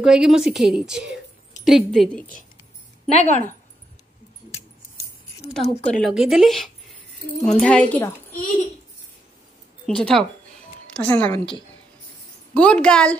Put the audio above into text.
କହିକି ମୁଁ ଶିଖେଇ ଦେଇଛି, ଟ୍ରିକ୍ ଦେଇ ଦେଇକି ନା କ'ଣ। ତା ହୁକରେ ଲଗେଇଦେଲି, ବନ୍ଧା ହେଇକି ରହ। ସେ ଥାଉ, ତା ସାଙ୍ଗେ ଲାଗନି କି। Good girl.